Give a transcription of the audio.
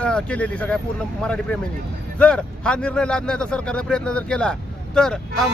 केलेली सगळ्या पूर्ण मराठी प्रेमींनी. जर हा निर्णय लादण्याचा सरकारने प्रयत्न जर केला तर हा.